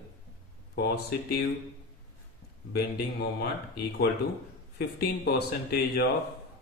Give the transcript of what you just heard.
Positive bending moment equal to 15% of